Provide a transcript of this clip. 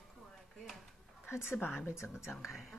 它翅膀还没整个张开。